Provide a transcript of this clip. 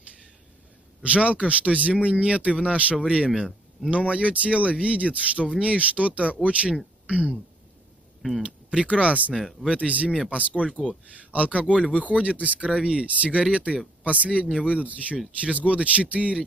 Жалко, что зимы нет и в наше время, но мое тело видит, что в ней что-то очень прекрасное в этой зиме, поскольку алкоголь выходит из крови, сигареты последние выйдут еще через года 4.